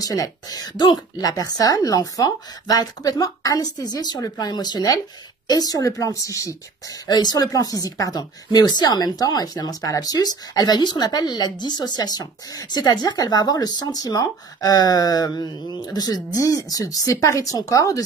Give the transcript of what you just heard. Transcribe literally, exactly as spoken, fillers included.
Donc, la personne, l'enfant, va être complètement anesthésié sur le plan émotionnel et sur le plan psychique, euh, et sur le plan physique, pardon. Mais aussi en même temps, et finalement c'est pas un lapsus, elle va vivre ce qu'on appelle la dissociation. C'est-à-dire qu'elle va avoir le sentiment euh, de se, di- se séparer de son corps, de